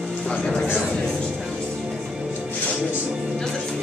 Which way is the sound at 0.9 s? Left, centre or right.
Centre.